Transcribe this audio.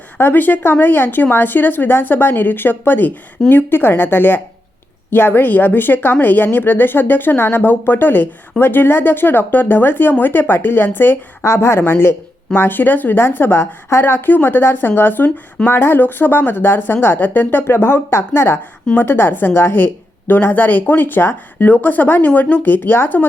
अभिषेक कांबळे यांची माळशिरस विधानसभा निरीक्षकपदी नियुक्ती करण्यात आली आहे. यावेळी अभिषेक कांबळे यांनी प्रदेशाध्यक्ष नानाभाऊ पटोले व जिल्हाध्यक्ष डॉक्टर धवलसिंह मोहिते पाटील यांचे आभार मानले. माळशिरस विधानसभा हा राखीव मतदारसंघ असून माढा लोकसभा मतदारसंघात अत्यंत प्रभाव टाकणारा मतदारसंघ आहे. 2019च्या लोकसभा निवडणुकीत याच